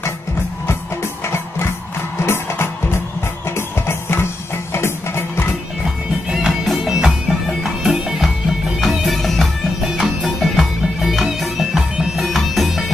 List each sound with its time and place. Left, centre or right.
1.2 s music: left
6.4 s music: centre